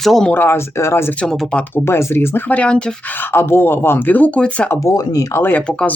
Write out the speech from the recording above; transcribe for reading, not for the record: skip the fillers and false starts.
Цьому разі, в цьому випадку без різних варіантів, або вам відгукується, або ні. Але як показує